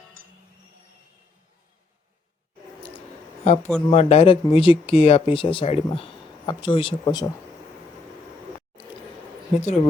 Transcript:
આ ફોનમાં direct music કી આપી છે સાઈડમાં, આપ જોઈ શકો છો મિત્રો.